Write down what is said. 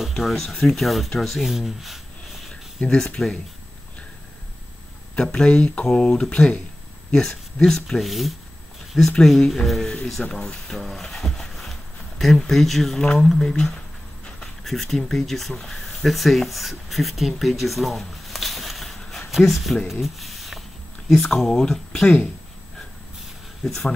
Characters, three characters in this play. The play called Play. Yes, this play is about 10 pages long, maybe 15 pages long. Let's say it's 15 pages long. This play is called Play. It's funny.